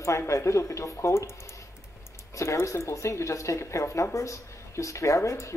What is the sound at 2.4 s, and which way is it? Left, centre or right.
Speech, left.